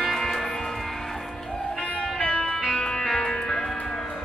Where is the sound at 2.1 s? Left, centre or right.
Left.